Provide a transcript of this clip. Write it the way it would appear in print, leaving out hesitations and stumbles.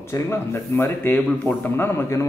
சரிங்களா? அந்த மாதிரி டேபிள் போட்டோம்னா நமக்கு என்ன?